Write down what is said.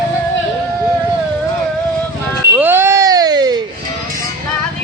ఓయ్.